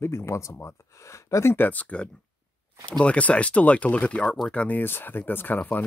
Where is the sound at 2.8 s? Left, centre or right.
Centre.